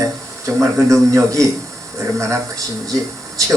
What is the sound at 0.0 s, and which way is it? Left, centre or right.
A man's voice, right.